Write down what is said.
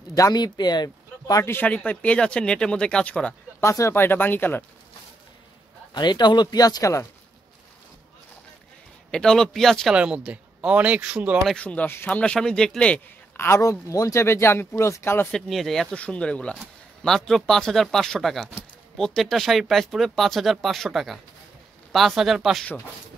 দামি পার্টি শাড়ি পেয়ে যাচ্ছেন নেটের মধ্যে কাজ করা, 5000। এটা বাঙ্গি কালার। আর এটা হলো পেঁয়াজ কালার, এটা হলো পেঁয়াজ কালারের মধ্যে, অনেক সুন্দর, অনেক সুন্দর। সামনাসামনি দেখলে আরো মন চাইবে যে আমি পুরো কালার সেট নিয়ে যাই, এত সুন্দর এগুলা। মাত্র 5500 টাকা। প্রত্যেকটা শাড়ির প্রাইস পড়বে 5500 টাকা, 5500।